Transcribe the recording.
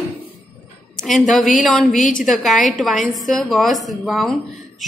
And the wheel on which the kite twines was wound.